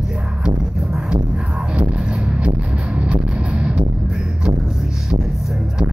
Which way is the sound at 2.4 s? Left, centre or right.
Centre.